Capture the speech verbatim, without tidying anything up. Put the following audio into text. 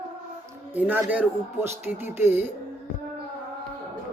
এনাদের উপস্থিতিতে।